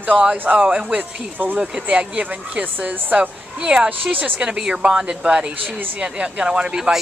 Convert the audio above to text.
Dogs, oh, and with people, look at that, giving kisses. So, yeah, she's just going to be your bonded buddy. She's going to want to be by